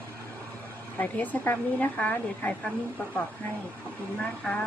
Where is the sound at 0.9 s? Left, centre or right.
Left.